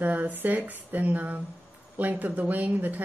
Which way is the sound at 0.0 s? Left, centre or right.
Right.